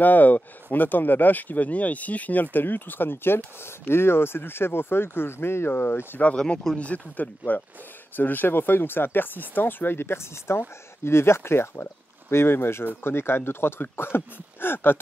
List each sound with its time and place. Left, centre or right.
0.0 s speech: left
6.2 s speech: left
6.8 s speech: left